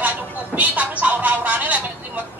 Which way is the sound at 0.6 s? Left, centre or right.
Right.